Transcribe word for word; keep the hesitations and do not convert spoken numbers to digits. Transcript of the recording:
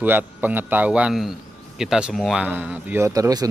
Buat pengetahuan kita semua. Ya, terus.